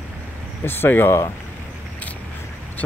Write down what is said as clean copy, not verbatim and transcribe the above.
It's a